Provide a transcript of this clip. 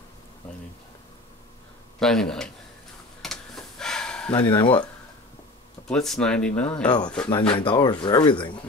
99. 99 what? A Blitz 99. Oh, I thought $99 for everything.